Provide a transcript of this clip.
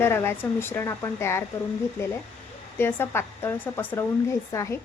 रव्याचं मिश्रण आपण तयार करून घेतलेलं आहे, ते असं पातळ असं पसरवून घ्यायचं आहे.